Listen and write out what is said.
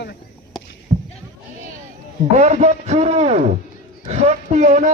গর্জন শুরু, সত্যি।